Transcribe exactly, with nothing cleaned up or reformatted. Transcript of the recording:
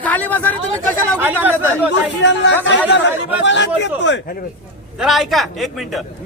खाली बसा रे तुम्ही, कशाला उगाच खाली बसा. ताण देताय? दुसऱ्यांना काय झालं? खाली बस, पळत येतोय. जरा ऐका एक मिनिट.